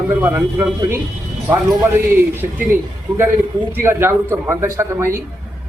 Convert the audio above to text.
అందరూ వారి అనుగ్రహంతో వారి లోపలి శక్తిని కుండలిని పూర్తిగా జాగృతం 100% అయ్యి.